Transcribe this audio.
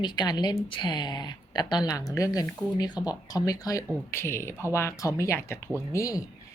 มีการเล่นแชร์ แต่ตอนหลังเรื่องเงินกู้นี่เขาบอกเขาไม่ค่อยโอเค เพราะว่าเขาไม่อยากจะทวงหนี้